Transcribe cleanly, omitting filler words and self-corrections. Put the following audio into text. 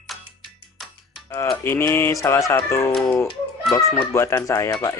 Ini salah satu box mod buatan saya Pak.